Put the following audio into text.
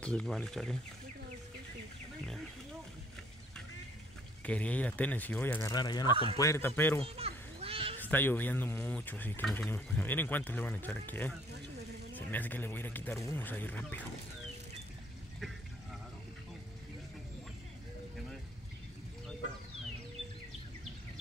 Entonces van a echar, ¿eh? Quería ir a Tennessee hoy a agarrar allá en la compuerta, pero está lloviendo mucho, así que nos venimos para acá. Miren cuántos le van a echar aquí, ¿eh? Se me hace que le voy a ir a quitar unos ahí rápido.